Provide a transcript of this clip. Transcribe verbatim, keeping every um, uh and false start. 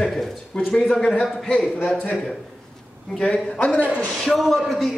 Ticket, which means I'm gonna have to pay for that ticket. Okay? I'm gonna have to show up at the